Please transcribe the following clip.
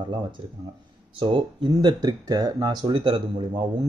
மாதிரிலாம் வச்சுருக்காங்க. ஸோ இந்த ட்ரிக்கை நான் சொல்லித்தரது மூலிமா.